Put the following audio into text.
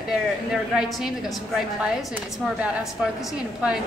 They're a great team, they've got some great players, and it's more about us focusing and playing.